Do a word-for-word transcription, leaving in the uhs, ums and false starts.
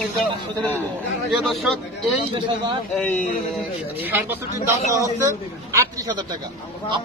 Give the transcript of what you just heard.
প্রিয় দর্শক, এই এই ষাট বছরটির দাম চাওয়া হচ্ছে আটত্রিশ হাজার টাকা।